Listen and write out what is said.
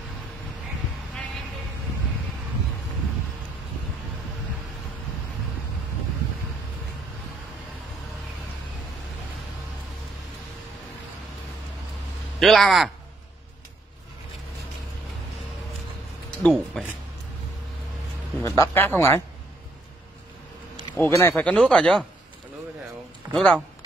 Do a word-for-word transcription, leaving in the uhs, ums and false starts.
Chưa làm à? Đủ mẹ. Nhưng mà đắp cát không hả? Ồ, cái này phải có nước rồi chứ. Có nước thế nào không? Nước đâu?